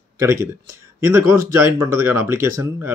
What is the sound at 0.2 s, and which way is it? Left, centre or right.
Speech, centre.